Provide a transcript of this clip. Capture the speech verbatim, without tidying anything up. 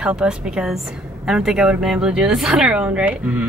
Help us because I don't think I would have been able to do this on our own, right? Mm-hmm.